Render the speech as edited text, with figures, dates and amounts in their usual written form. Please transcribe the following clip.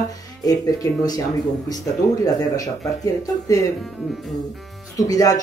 e perché noi siamo i conquistatori, la terra ci appartiene, tante stupidaggini.